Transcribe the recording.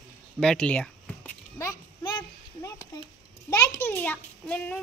बैठ लिया। मैं बैठ लिया।